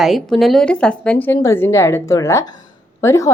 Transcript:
Punalur suspension ബ്രിഡ്ജിന്റെ അടുത്തുള്ള ഒരു